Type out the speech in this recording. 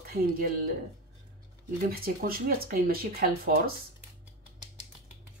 الطحين ديال القمح تيكون شوية ثقيل ماشي بحال الفورص.